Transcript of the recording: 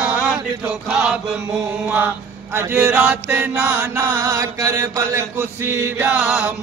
ڏٺو خواب مون آ، اڄ رات نانا ڪربل ڪسي ويا.